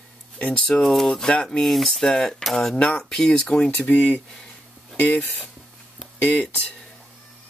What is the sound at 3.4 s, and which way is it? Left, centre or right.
Speech, left.